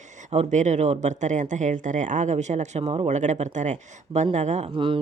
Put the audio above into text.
ಅವ್ರು ಬೇರೆಯವರು, ಅವ್ರು ಬರ್ತಾರೆ ಅಂತ ಹೇಳ್ತಾರೆ. ಆಗ ವಿಶಾಲಾಕ್ಷಮ್ಮ ಅವರು ಒಳಗಡೆ ಬರ್ತಾರೆ. ಬಂದಾಗ.